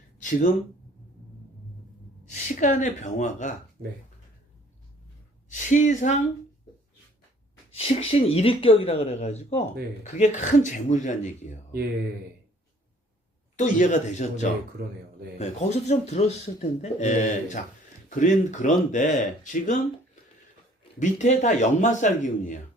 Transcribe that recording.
지금 시간의 병화가 네. 시상 식신 일입격이라 그래가지고 네. 그게 큰 재물이란 얘기예요. 예. 또 이해가 되셨죠? 네, 그러네요. 네. 네, 거기서도 좀 들었을 텐데. 네. 예, 자, 그런데 지금 밑에 다 역마살 기운이에요.